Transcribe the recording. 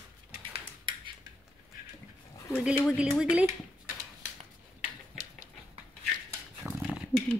Wiggly, wiggly, wiggly.